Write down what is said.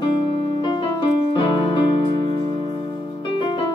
(no speech)